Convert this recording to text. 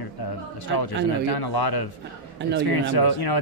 of astrologers, and I've done a lot of experience. So, you know,